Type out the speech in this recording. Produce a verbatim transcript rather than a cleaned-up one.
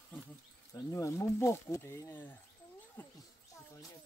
Nhưng mà muốn buộc cụ đấy nè.